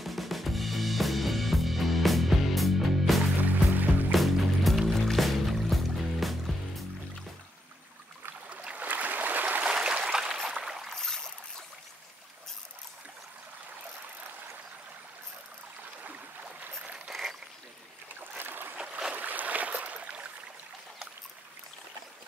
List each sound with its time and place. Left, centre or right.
0.0 s music: centre
3.4 s music: right
4.1 s music: centre
8.6 s boat: right
9.7 s a sound: centre
10.2 s a sound: centre
10.6 s boat: centre
10.9 s boat: centre
16.8 s boat: right
17.1 s a sound: centre
18.4 s boat: right